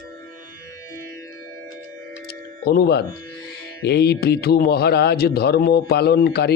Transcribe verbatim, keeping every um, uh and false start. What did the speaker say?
অনুবাদ: এই পৃথু মহারাজ ধর্ম পালনকারী।